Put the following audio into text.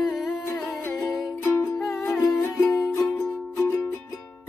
Hey, hey.